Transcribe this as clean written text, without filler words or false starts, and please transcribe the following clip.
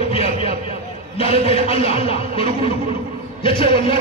Biyar na rage da Allah bari gudu ya ce wallahi.